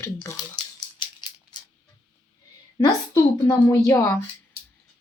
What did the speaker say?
придбала. Наступна моя.